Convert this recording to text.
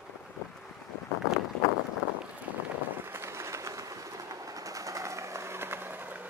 (no speech)